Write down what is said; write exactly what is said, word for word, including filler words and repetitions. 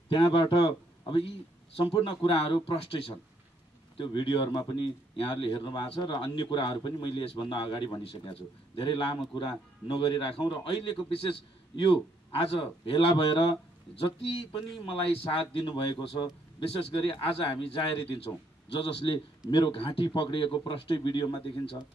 त्यहाँबाट अब यी सम्पूर्ण कुराहरू प्रष्टै छन्, त्यो भिडियोहरूमा पनि यहाँहरूले हेर्नु भएको छ र अन्य कुराहरू पनि मैले यसभन्दा अगाडि भनिसकेको छु। धेरै लामो कुरा नगरिराखौँ र अहिलेको विशेष यो आज भेला भएर जति पनि मलाई साथ दिनुभएको छ, विशेष गरी आज हामी जाहेरी दिन्छौँ, ज जसले मेरो घाँटी पक्रिएको प्रष्टै भिडियोमा देखिन्छ।